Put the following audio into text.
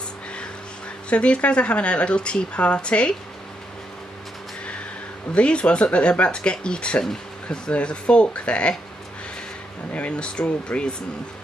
So these guys are having a little tea party. These ones look like they're about to get eaten because there's a fork there and they're in the strawberries and